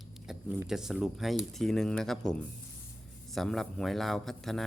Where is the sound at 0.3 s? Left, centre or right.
Centre.